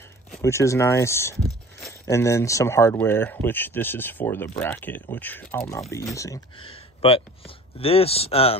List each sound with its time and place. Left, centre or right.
0.3 s speech: centre